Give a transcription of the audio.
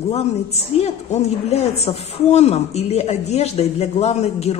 Главный цвет, он является фоном или одеждой для главных героев.